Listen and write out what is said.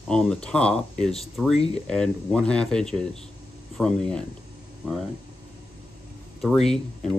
On the top is 3 1/2 inches from the end. All right, 3 1.